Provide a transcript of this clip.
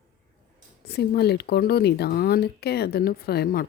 ಸಿಮ್ಮಲ್ಲಿ ಇಟ್ಕೊಂಡು ನಿಧಾನಕ್ಕೆ ಅದನ್ನು ಫ್ರೈ.